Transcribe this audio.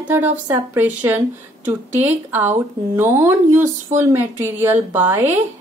Method of separation to take out non-useful material by